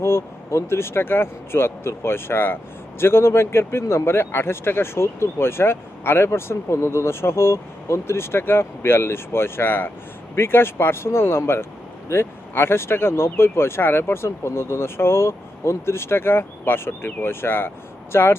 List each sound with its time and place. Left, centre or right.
0.0 s speech: left